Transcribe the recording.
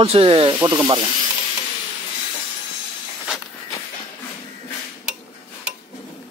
Holes போட்டிருக்கோம் பாருங்கள்.